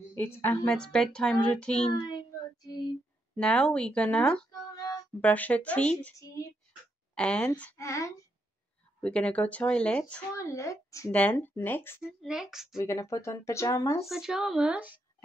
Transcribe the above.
It's Ahmed's bedtime routine. Now we're gonna brush her teeth and we're gonna go toilet. Then next we're gonna put on pajamas.